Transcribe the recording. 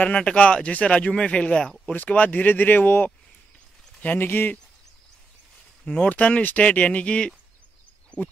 कर्नाटका जैसे राज्यों में फैल गया। और उसके बाद धीरे धीरे वो यानी कि नॉर्थर्न स्टेट यानी कि।